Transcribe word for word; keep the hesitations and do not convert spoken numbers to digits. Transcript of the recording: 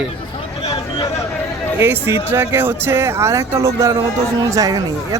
এই সিটটাকে হচ্ছে আর একটা লোক দাঁড়ানোর মতো কোনো জায়গা নেই।